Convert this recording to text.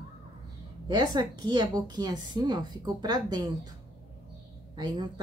Essa aqui, a boquinha assim, ó, ficou pra dentro. Aí não tá.